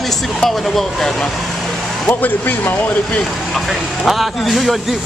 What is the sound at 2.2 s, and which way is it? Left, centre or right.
Speech, left.